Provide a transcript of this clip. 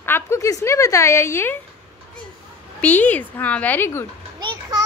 आपको किसने बताया ये? पीस। हाँ, वेरी गुड।